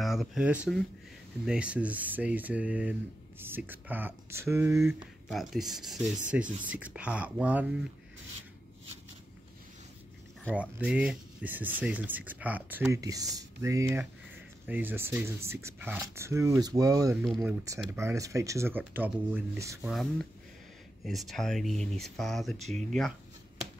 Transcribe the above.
Other person. And this is season 6 part 2, but this says season 6 part 1 right there. This is season 6 part 2, this there. These are season 6 part 2 as well. I normally would say the bonus features. I got double in this one. There's Tony and his father, Junior.